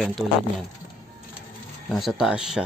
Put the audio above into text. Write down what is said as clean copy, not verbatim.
Yan, tulad niyan. Nasa taas siya.